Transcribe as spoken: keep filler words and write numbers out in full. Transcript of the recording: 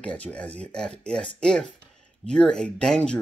At you as if, as if you're a dangerous.